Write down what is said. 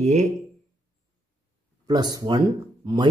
A plus 1.